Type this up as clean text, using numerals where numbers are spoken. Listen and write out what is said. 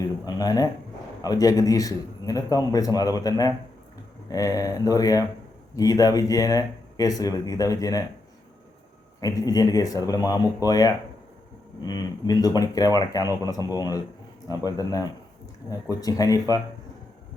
അങ്ങനെ അപ്പോൾ ജഗദീഷ്, ഇങ്ങനെ കംപ്ലീറ്റ്. അതുപോലെ തന്നെ എന്താ പറയുക, ഗീതാ വിജയനെ കേസുകൾ, ഗീതാ വിജയന്റെ കേസ്, അതുപോലെ മാമുക്കോയ ബിന്ദു പണിക്കരെ വളയ്ക്കാൻ നോക്കുന്ന സംഭവങ്ങൾ, അതുപോലെ തന്നെ കൊച്ചിൻ ഹനീഫ.